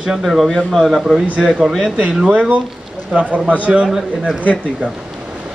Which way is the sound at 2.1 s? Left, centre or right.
Right.